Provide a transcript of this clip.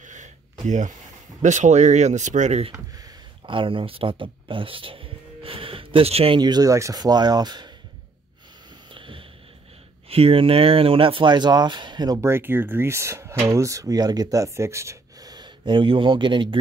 Yeah, this whole area on the spreader, I don't know, it's not the best. This chain usually likes to fly off here and there, and then when that flies off, it'll break your grease hose. We got to get that fixed, and you won't get any grease.